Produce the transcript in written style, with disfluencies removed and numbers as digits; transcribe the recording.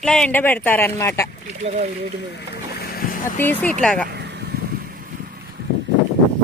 ఇట్లా ఎండబెడతారనమాట. తీసి ఇట్లాగా.